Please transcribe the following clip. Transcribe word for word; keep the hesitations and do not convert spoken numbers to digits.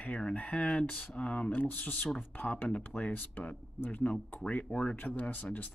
Hair and head. Um, it'll just sort of pop into place, but there's no great order to this. I just